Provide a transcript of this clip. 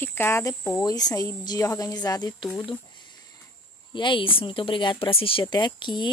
Ficar depois aí de organizado e tudo. E é isso. Muito obrigada por assistir até aqui.